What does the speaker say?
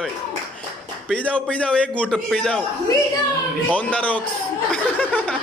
P जाओ P जाओ, एक घूंट पी जाओ। On the rocks.